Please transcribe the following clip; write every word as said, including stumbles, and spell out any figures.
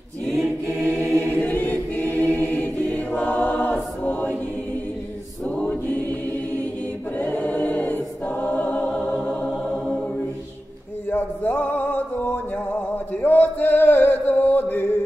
Тільки гріхи діла свої судді представиш. Як задзвонять оці дзвони.